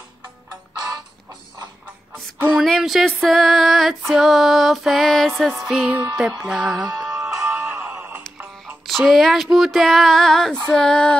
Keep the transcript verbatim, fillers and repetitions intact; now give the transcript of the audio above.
Spune-mi ce să-ți ofer să-ți fiu pe plac. Ce aș putea să